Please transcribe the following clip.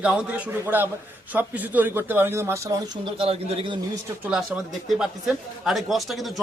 Gown থেকে শুরু করে আবার সব কিছু তৈরি করতে পারবেন। কিন্তু মার্শাল অনেক সুন্দর কালার কিন্তু এটা কিন্তু নিউ স্টক চলে আসছে আমাদের, দেখতেই পাচ্ছেন। আর এই গজটা কিন্তু।